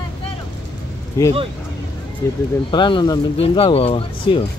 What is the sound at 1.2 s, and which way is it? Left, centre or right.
Speech, centre.